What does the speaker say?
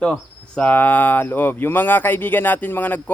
Sa loob. Yung mga kaibigan natin, mga nag